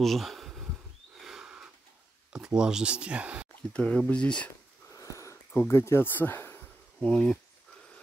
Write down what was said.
Уже от влажности. Какие-то рыбы здесь колготятся. Вон они.